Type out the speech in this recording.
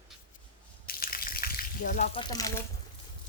เดี๋ยวเราก็จะมาลด